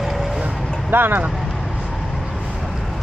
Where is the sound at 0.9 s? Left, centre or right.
Right.